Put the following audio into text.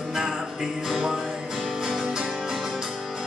Not being white.